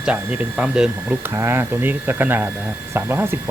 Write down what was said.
จ่ายนี่เป็นปั๊มเดิมของลูกค้า ตัวนี้จะขนาด350